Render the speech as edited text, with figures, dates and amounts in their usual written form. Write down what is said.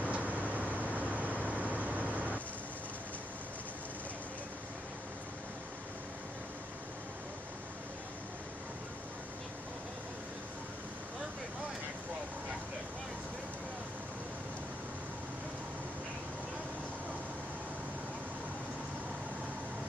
Perfect. Back 12, back deck.